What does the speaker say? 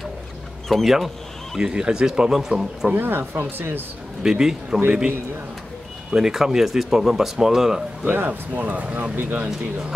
From young, he has this problem from Yeah, from since baby, from baby. Yeah. When he come, he has this problem, but smaller lah, right? Yeah, smaller, now bigger and bigger.